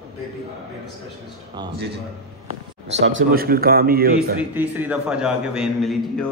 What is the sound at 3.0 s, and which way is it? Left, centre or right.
Speech, right.